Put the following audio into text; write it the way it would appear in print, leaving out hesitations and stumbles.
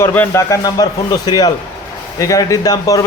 করবেন। ঢাকার number 15 serial. এই গাড়িটির দাম পড়বে।